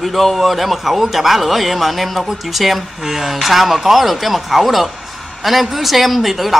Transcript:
Video để mật khẩu chà bá lửa vậy mà anh em đâu có chịu xem thì sao mà có được cái mật khẩu được. Anh em cứ xem thì tự động.